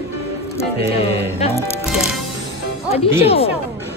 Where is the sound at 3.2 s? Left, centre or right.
Centre.